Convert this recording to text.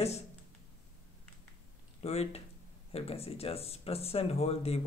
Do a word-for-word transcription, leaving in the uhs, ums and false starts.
Yes, do it. Here you can see, just press and hold the